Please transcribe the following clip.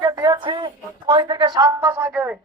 দিয়েছি 6 থেকে 7 মাস আগে।